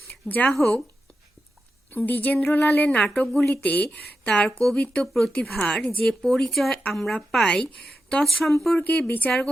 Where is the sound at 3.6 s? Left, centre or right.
Left; by 5.3 s centre.